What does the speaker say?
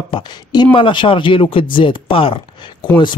اما la charge ديالو كتزاد par.